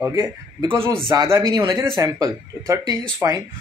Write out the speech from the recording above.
Okay, because वो ज़्यादा भी नहीं होना चाहिए ना सैम्पल, तो 30 is fine.